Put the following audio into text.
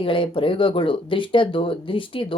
ಪ್ರಯೋಗಗಳು. ದೃಷ್ಟಿ.